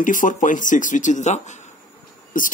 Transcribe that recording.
24.6, which is the